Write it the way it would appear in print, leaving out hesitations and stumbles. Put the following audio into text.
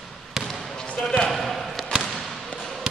Stand up.